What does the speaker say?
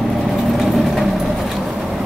(no speech)